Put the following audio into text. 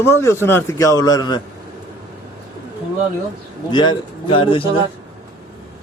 Mı alıyorsun artık yavrularını? Pullu alıyorum. Diğer bu kardeşine. yumurtalar.